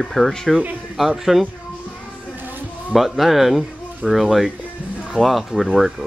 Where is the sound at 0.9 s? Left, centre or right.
Centre.